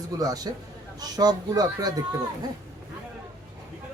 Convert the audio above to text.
গুলো আসে সবগুলো আপনারা দেখতে পাবেন। হ্যাঁ।